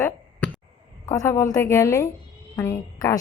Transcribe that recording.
কথা বলতে গেলেই মানে।